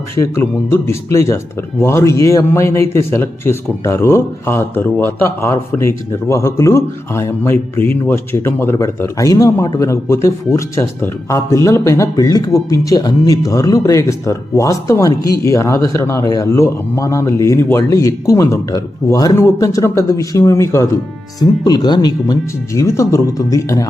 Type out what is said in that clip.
షేకుల ముందు డిస్ప్లే చేస్తారు. వారు ఏ అమ్మాయినైతే సెలెక్ట్ చేసుకుంటారో ఆ తరువాత ఆర్ఫనేజ్ నిర్వాహకులు ఆ అమ్మాయి బ్రెయిన్ వాష్ చేయడం మొదలు పెడతారు. అయినా మాట వినకపోతే ఫోర్స్ చేస్తారు. ఆ పిల్లల పైన పెళ్లికి ఒప్పించే అన్ని దారులు ప్రయోగిస్తారు. వాస్తవానికి ఈ అనాథ శరణాలయాల్లో అమ్మా నాన్న లేని వాళ్లే ఎక్కువ మంది ఉంటారు. వారిని ఒప్పించడం పెద్ద విషయం ఏమీ కాదు. సింపుల్ గా నీకు మంచి జీవితం దొరుకుతుంది అనే